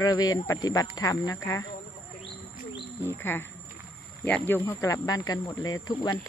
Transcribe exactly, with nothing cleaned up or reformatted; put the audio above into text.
ริเวณปฏิบัติธรรมนะคะ นี่ค่ะ ญาติโยมเขากลับบ้านกันหมดเลยทุกวัน。